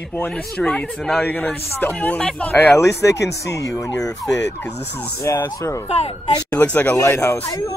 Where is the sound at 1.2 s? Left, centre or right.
Left.